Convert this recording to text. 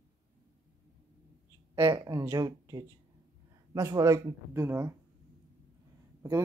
R en zo dit. Maar is wel leuk om te doen hoor. Maar ik heb